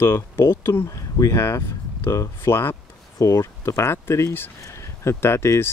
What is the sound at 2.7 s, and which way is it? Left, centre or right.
Speech, left.